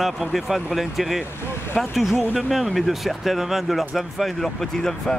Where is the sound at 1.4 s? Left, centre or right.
Left.